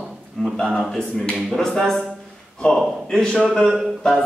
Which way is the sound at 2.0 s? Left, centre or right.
Centre.